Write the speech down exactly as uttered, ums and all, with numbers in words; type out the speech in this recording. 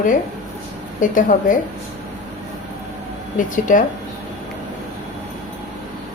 করে নিতে হবে লিচিটা।